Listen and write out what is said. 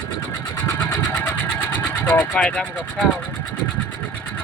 ก่อไฟทำกับข้าวครับ